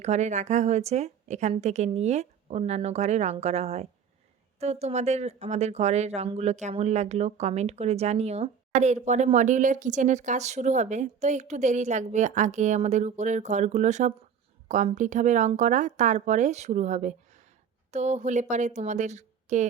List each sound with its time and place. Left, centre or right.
0.0 s speech: right